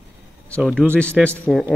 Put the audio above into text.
So do this test for